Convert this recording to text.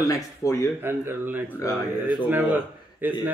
Next 4 years. Until next 4 years. It's never.